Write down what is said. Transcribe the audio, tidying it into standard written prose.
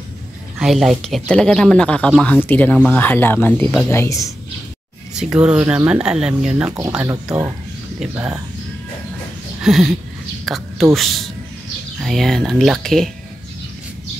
I like it. Talaga naman nakakamanghang tignan ng mga halaman, di ba guys? Siguro naman alam nyo na kung ano to, di ba? Cactus. Ayan, ang laki.